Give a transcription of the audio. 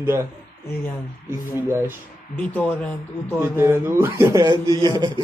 De. Igen. X-figyelés. BitTorrent, uTorrent. BitTorrent, igen.